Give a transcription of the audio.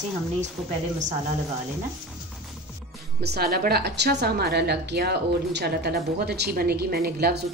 हमने इसको पहले मसाला लगा लेना। मसाला बड़ा अच्छा सा हमारा लग गया और इंशाअल्लाह ताला बहुत अच्छी बनेगी। मैंने ग्लव्स।